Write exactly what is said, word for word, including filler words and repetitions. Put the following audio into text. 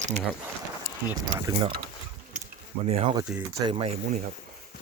นี่ครับ นี่มาถึงแล้ว วันนี้เขาก็จะใช้ไม้หมูนี่ครับ